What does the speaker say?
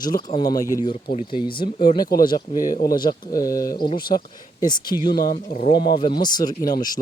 Anlamına geliyor politeizm. Örnek olacak olursak eski Yunan, Roma ve Mısır inanışları.